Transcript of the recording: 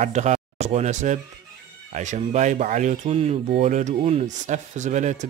ዓድኻ ዝኾነ ሰብ ኣሸምባይ ብዓልየቱን ብወለድኡን ጸፍ ዝበለ።